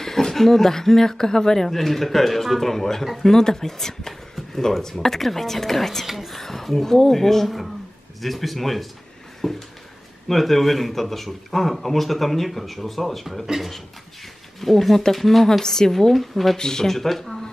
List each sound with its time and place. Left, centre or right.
0.0 s a man's voice: centre
16.5 s speech: centre